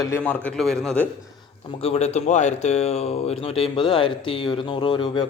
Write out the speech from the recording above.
ഡൽഹി മാർക്കറ്റിൽ വരുന്നത്. നമുക്ക് ഇവിടെ എത്തുമ്പോൾ 1150, 1100 രൂപ.